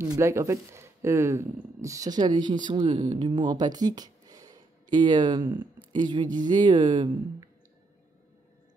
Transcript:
Une blague. En fait, je cherchais la définition du mot empathique et je me disais.